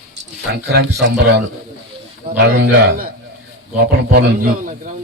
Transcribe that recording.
సంక్రాంతి సంబరాలు భాగంగా గోపనపాలెం యూత్.